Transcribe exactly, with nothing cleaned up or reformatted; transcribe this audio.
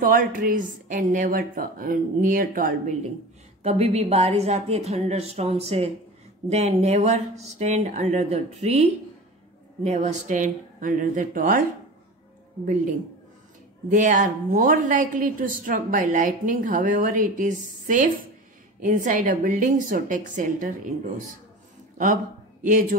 Tall trees and never near tall building. कभी भी बारिश आती है थंडर स्टॉर्म से, then never stand under the tree, never stand under the tall building. They are more likely to struck by lightning. However, it is safe inside a building, so take shelter indoors. अब ये जो।